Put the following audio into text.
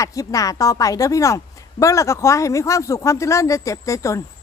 คลิปหน้าต่อไปเด้อพี่น้อง เบิ่งแล้วก็ขอให้มีความสุขความเจริญอย่าเจ็บอย่าจน